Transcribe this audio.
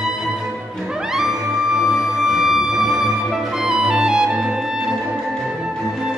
(no speech)